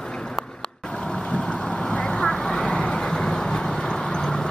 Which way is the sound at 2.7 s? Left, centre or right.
Left.